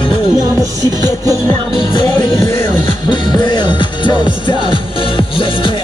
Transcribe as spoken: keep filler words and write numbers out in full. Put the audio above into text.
너무 쉽게 또 나오는데. Big Bang, Big Bang, don't stop. Let's play.